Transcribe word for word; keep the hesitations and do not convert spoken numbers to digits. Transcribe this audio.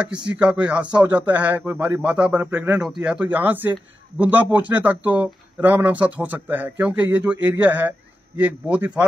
किसी का कोई हादसा हो जाता है, कोई हमारी माता बहन प्रेग्नेंट होती है, तो यहाँ से गुंदा पहुंचने तक तो राम नाम सत हो सकता है, क्योंकि ये जो एरिया है ये एक बहुत ही फार।